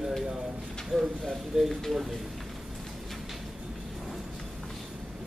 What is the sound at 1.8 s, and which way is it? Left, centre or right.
Speech, centre.